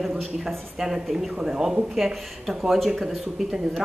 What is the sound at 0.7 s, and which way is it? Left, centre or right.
A woman's voice, centre.